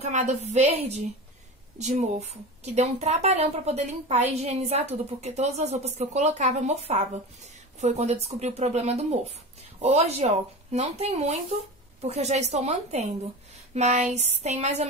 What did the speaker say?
Camada verde de mofo, que deu um trabalhão pra poder limpar e higienizar tudo, porque todas as roupas que eu colocava mofava. Foi quando eu descobri o problema do mofo. Hoje, ó, não tem muito, porque eu já estou mantendo, mas tem mais ou